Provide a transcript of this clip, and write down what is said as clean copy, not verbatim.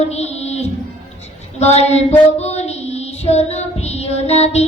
গল্প বলি শোনো প্রিয় নবী।